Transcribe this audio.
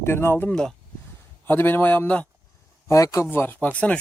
Aldım da. Hadi benim ayağımda ayakkabı var. Baksana.